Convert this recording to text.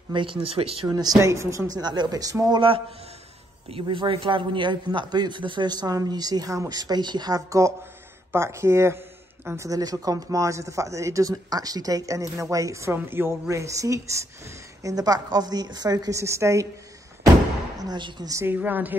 Making the switch to an estate from something that little bit smaller. But you'll be very glad when you open that boot for the first time and you see how much space you have got back here, and for the little compromise of the fact that it doesn't actually take anything away from your rear seats in the back of the Focus Estate. And as you can see round here,